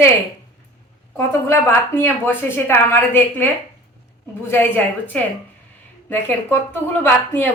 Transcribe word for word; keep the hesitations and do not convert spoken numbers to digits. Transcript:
কতগুলা ভাত নিয়ে বসে সেটা আমারে দেখলে বুঝাই যায়, বুঝছেন? দেখেন কতগুলো ভাত নিয়ে।